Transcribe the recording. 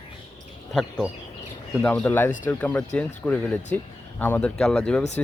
থাকতো, কিন্তু আমাদের লাইফস্টাইলকে আমরা চেঞ্জ করে ফেলেছি। আমাদেরকে আল্লাহ যেভাবে